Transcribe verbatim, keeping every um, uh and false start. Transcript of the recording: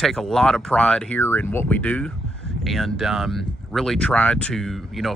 Take a lot of pride here in what we do and um, really try to, you know,